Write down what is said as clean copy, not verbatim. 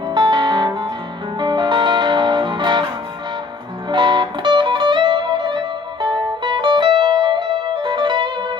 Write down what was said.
(no speech)